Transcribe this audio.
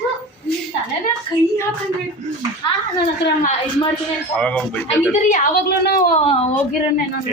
ನಿನ್ ತಲೆ ಮ್ಯಾಲ್ ಕೈ ಹಾಕೊಂಡ್ರೆ ನನ್ನ ಹತ್ರ ಇದ್ ಮಾಡ್ತೀನಿ. ಅವಾಗ ಹೋಗಿ ಬೈತಾ. ಹಂಗಿದ್ರೆ ಯಾವಾಗ್ಲೂ ಹೋಗಿರೋನೆ ನಾನು.